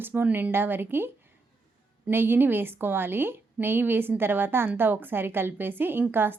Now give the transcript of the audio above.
Spoon నిండా వరకు నెయ్యిని వేసుకోవాలి. నెయ్యి వేసిన తర్వాత అంతా ఒకసారి కలిపేసి ఇంకా.